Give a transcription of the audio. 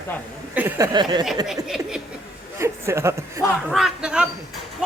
เพราะรักนะครับ